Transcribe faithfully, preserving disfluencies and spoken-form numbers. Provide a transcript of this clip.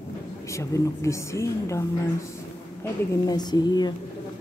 Ich habe noch gesehen damals. Einige Messi hier.